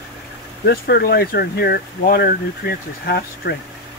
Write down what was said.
This fertilizer in here, water nutrients, is half strength.